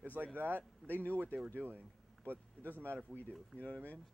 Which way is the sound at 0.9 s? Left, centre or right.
Left.